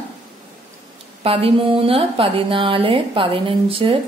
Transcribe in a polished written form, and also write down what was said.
13, 14, 15.